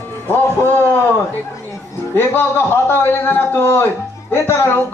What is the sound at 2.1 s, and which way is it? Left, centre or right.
Speech, left.